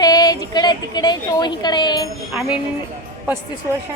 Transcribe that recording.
जिकडे तिकडे चोहीकडे. आम्ही 35 वर्ष.